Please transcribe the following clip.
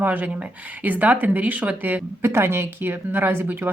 І здатен вирішувати питання, які наразі будуть у